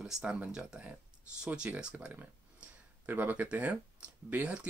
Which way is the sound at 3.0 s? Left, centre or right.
Right.